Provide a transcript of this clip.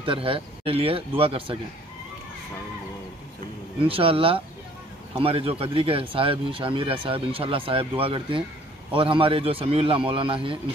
है के लिए दुआ कर सकें। इंशाअल्लाह हमारे जो कदरी के साहब हैं शामिर साहब, इंशाअल्लाह साहब दुआ करते हैं और हमारे जो समीउल्लाह मौलाना हैं।